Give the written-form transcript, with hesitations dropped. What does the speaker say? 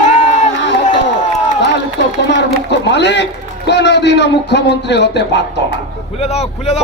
না হতো, তাহলে তো তোমার মুখ্য মালিক কোনোদিনও মুখ্যমন্ত্রী হতে পারত না। খুলে দাও, খুলে দাও।